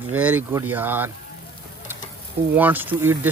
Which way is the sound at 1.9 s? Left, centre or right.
Centre.